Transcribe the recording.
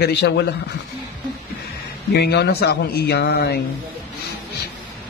Kaya siya wala. Gimingaw na sa akong iyay.